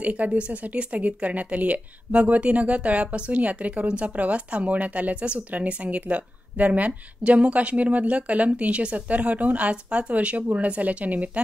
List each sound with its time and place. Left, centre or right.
0.0 s speech: right